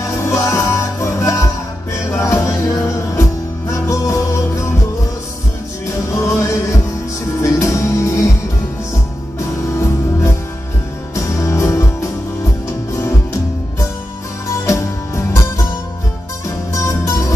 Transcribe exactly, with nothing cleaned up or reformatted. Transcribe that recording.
Acordar pela manhã, na boca um gosto de noite feliz.